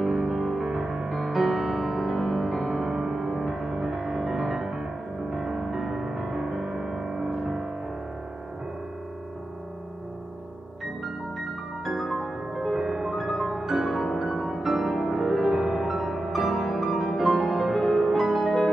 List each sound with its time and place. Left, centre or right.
0.0 s music: centre
11.8 s music: centre